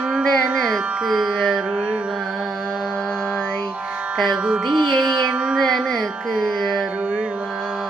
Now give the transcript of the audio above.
எந்தனுக்கு அருள்வாய், தகுதியை எந்தனுக்கு அருள்வாய்.